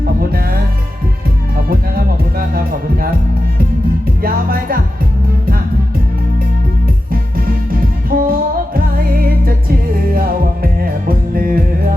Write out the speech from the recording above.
ขอบคุณนะ ขอบคุณนะครับ ขอบคุณมากครับ ขอบคุณครับ ยาวไปจ้ะ อ่ะ โทใครจะเชื่อว่าแม่บุญเหลือ